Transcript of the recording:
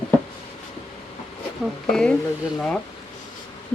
ওকে। হলো যে নট.